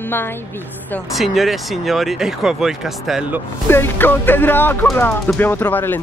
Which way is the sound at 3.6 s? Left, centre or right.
Left.